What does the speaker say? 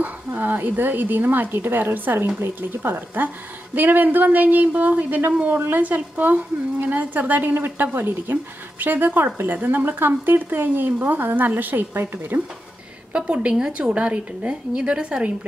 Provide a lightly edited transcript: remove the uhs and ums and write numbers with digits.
ഇത് ഇതിൽ നിന്ന് മാറ്റിയിട്ട് വേറൊരു സെർവിങ് പ്ലേറ്റിലേക്ക് പകർത്താം. ഇതിങ്ങനെ വെന്ത് വന്നു കഴിഞ്ഞ് കഴിയുമ്പോൾ ഇതിന്റെ മുകളിൽ ചിലപ്പോൾ ഇങ്ങനെ ചെറുതായിട്ട് ഇങ്ങനെ വിട്ട പോലെ ഇരിക്കും. പക്ഷേ ഇത് കുഴപ്പമില്ല. ഇത് നമ്മൾ കമത്തി എടുത്ത് കഴിഞ്ഞ് കഴിയുമ്പോൾ അത് നല്ല ഷേപ്പായിട്ട് വരും. ഇപ്പോൾ പുഡിങ് ചൂടാറിയിട്ടുണ്ട്. ഇനി ഇതൊരു സെർവിങ്